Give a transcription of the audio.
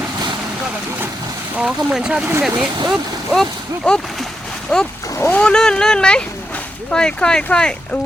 อ๋อเขาเหมือนชอบขึ้นแบบนี้อึบอึบอึบ อึบโอ้ลื่นลื่นไหม ค่อยค่อยค่อย